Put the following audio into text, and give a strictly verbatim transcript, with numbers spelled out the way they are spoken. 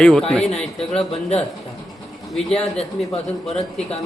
होत नाही. काही नाही, सगळं बंद असतं. विजयादशमीपासून परत ती काम.